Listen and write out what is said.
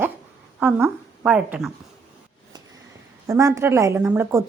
ഒന്ന് വഴറ്റണം. അത് മാത്രമല്ല, നമ്മൾ.